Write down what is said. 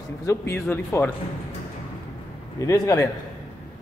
Tem que fazer o piso ali fora. Beleza, galera?